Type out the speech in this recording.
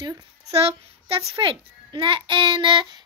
So that's Freddy. And.